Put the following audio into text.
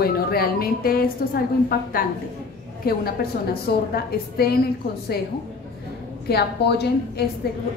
Bueno, realmente esto es algo impactante, que una persona sorda esté en el Concejo, que apoyen este